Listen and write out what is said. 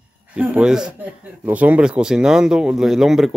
Y pues los hombres cocinando, el hombre.